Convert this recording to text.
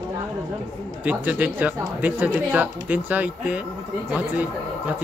でっちゃでっちゃでっちゃでっちゃでっちゃいて、待ち。